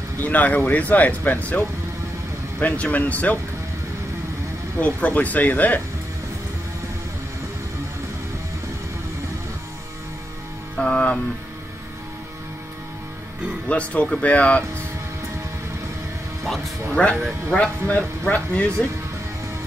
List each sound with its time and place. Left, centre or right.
0.2 s speech: left
2.6 s speech: left
4.7 s speech: left
10.8 s speech: centre
13.7 s speech: centre
16.9 s speech: centre